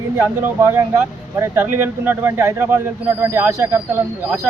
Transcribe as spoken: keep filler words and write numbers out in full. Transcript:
అందులో భాగంగా మరి తరలి వెళ్తున్నటువంటి, హైదరాబాద్ వెళ్తున్నటువంటి ఆశాకర్తలను ఆశా.